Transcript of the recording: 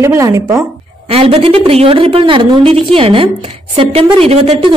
Available ആണിപ്പോ. ആൽബത്തിന്റെ pre order ഇപ്പോൾ നടന്നുകൊണ്ടിരിക്കുകയാണ്. September 28.